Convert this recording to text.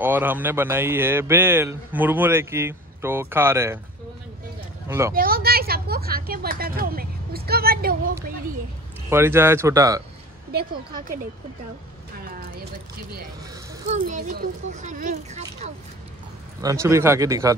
और हमने बनाई है भेल मुरमुरे की, तो खा रहे हैं। लो। देखो गाइस, आपको खा के बताता हूँ मैं, उसका बाद देखो पड़ी है। पड़ी जाए छोटा। देखो खा के देखता हूँ। ये बच्चे भी आए। देखो मैं भी तुमको खा के दिखाता हूँ। अंशु भी खा के दिखा।